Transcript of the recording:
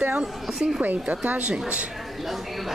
Até 50, tá, gente?